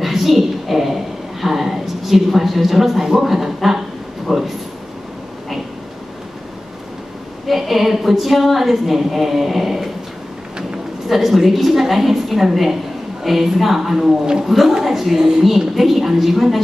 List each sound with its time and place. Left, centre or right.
0.0 s a sound: centre
3.1 s a woman's voice: centre
7.4 s a woman's voice: centre
11.1 s a woman's voice: centre
15.1 s a woman's voice: right
15.7 s a woman's voice: centre